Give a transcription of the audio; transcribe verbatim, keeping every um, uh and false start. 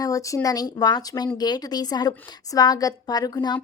వచ్చిందని watchman gate తీశాడు. స్వాగత్ పరుగున.